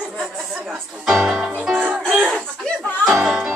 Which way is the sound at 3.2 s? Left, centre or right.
Centre.